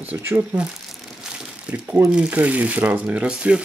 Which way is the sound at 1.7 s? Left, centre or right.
Centre.